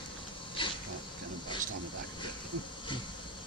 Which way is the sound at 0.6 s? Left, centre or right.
Centre.